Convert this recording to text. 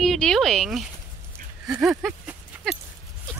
Are you doing?